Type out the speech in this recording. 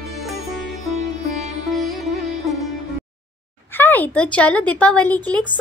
हाय, तो चलो दीपावली के लिए एक।